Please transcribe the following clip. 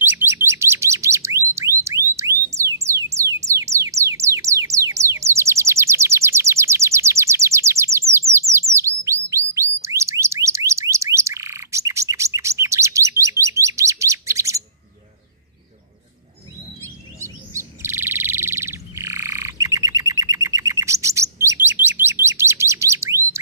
(no speech)